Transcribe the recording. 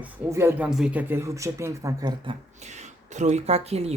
Uwielbiam dwójkę kielichów, przepiękna karta. Trójka kielichów.